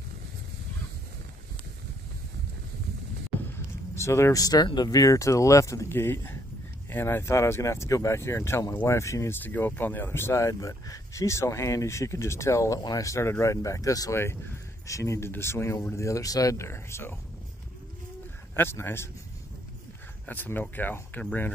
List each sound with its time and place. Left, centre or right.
3.5 s a sound: left
5.1 s speech: left
5.9 s speech: left
9.3 s speech: left
10.3 s speech: left
13.3 s speech: left
15.3 s speech: left
18.6 s speech: left
20.2 s speech: left